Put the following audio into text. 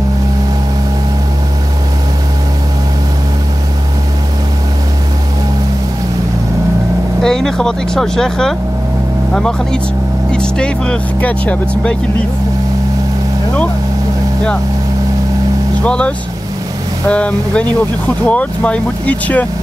Het enige wat ik zou zeggen, hij mag een iets steviger catch hebben. Het is een beetje lief. Toch? Ja. Dus Wallis, ik weet niet of je het goed hoort, maar je moet ietsje.